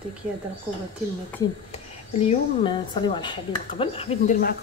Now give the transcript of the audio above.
يا ذا القوة المتين. اليوم نصليو على الحبيب. قبل حبيت ندير معكم.